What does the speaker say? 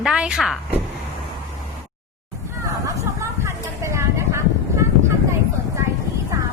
ได้ค่ะ ค่ะรับชมรอบคันกันไปแล้วนะคะ ถ้าท่านใดสนใจที่จะ